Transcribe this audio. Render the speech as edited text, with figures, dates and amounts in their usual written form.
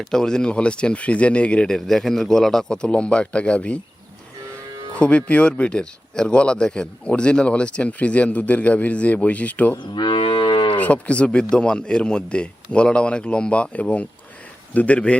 একটা original Holstein Friesian এ গ্রেডের। দেখেন এর গলাটা কত লম্বা একটা গাভী, খুবই পিওর ব্রিডের। এর গলা দেখেন, অরিজিনাল হলস্টেইন ফ্রিজিয়ান দুধের গাভীর যে বৈশিষ্ট্য সব কিছু বিদ্যমান এর মধ্যে। গলাটা অনেক লম্বা এবং দুধের।